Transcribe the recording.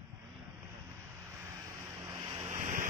(no speech)